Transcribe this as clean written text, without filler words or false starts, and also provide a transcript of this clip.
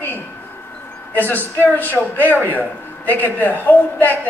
Is a spiritual barrier that can be holding back.